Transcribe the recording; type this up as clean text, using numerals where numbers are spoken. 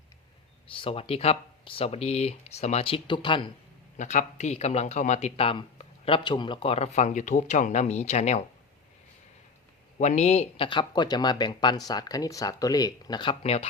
สวัสดีครับ สวัสดีสมาชิกทุกท่านนะครับ ที่กำลังเข้ามาติดตามรับชมแล้วก็รับฟัง YouTube ช่องน้าหมีชาแนล วันนี้นะครับก็จะมาแบ่งปันศาสตร์คณิตศาสตร์ตัวเลขนะครับแนว